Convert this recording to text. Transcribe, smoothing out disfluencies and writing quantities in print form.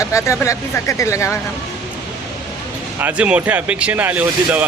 पत्रा भला पिसा कते लगावा हम. आज मोठ्या अपेक्षेनं आले होते दवा.